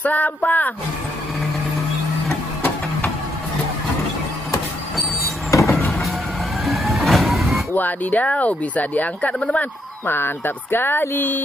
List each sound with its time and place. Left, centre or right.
0.0 s speech: left
5.5 s vehicle: left
5.9 s vehicle: centre
7.7 s speech: left
10.0 s speech: left